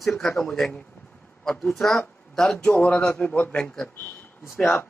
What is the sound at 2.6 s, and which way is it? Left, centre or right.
Speech, centre.